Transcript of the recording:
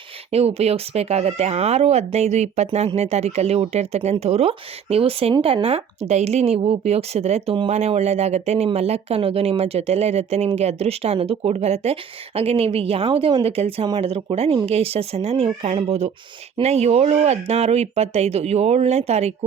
ನೀವು ಉಪಯೋಗಿಸ್ಬೇಕಾಗತ್ತೆ. 6, 15, 24ನೇ ತಾರೀಕಲ್ಲಿ ಹುಟ್ಟಿರ್ತಕ್ಕಂಥವ್ರು ನೀವು ಸೆಂಟನ್ನು ಡೈಲಿ ನೀವು ಉಪಯೋಗಿಸಿದ್ರೆ ತುಂಬಾ ಒಳ್ಳೆಯದಾಗುತ್ತೆ. ನಿಮ್ಮ ಲಕ್ ಅನ್ನೋದು ನಿಮ್ಮ ಜೊತೆಯಲ್ಲೇ ಇರುತ್ತೆ. ನಿಮಗೆ ಅದೃಷ್ಟ ಅನ್ನೋದು ಕೂಡಿ ಬರುತ್ತೆ. ಹಾಗೆ ನೀವು ಯಾವುದೇ ಒಂದು ಕೆಲಸ ಮಾಡಿದ್ರೂ ಕೂಡ ನಿಮಗೆ ಯಶಸ್ಸನ್ನು ನೀವು ಕಾಣ್ಬೋದು. ಇನ್ನು 7, 16, 25, 7ನೇ ತಾರೀಕು.